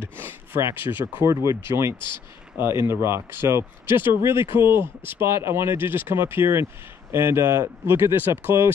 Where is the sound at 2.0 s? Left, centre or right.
Left.